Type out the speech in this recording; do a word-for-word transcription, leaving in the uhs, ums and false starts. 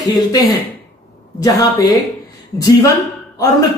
खेलते हैं जहां पे जीवन और मृत्यु।